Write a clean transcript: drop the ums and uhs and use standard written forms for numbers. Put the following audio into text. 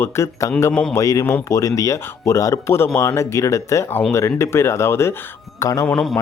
தங்கமும் வைரமும் பொருந்திய ஒரு அற்புதமான கிரீடத்தை அவங்க ரெண்டு பேர், அதாவது கணவனும்